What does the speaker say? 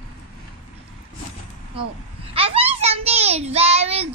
Oh, I find something is very.